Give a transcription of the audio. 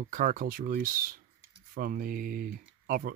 Car Culture release from the